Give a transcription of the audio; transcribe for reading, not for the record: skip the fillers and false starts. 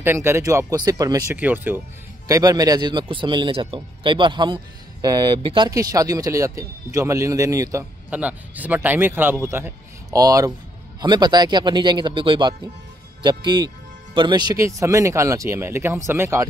Attend करें जो आपको सिर्फ परमेश्वर की ओर से हो। कई बार मेरे अजीज़, मैं कुछ समय लेना चाहता हूँ। कई बार हम बेकार की शादियों में चले जाते हैं जो हमें लेना देना नहीं होता है ना, जिसमें टाइम ही ख़राब होता है और हमें पता है कि आप नहीं जाएंगे तब भी कोई बात नहीं, जबकि परमेश्वर के समय निकालना चाहिए हमें, लेकिन हम समय काट।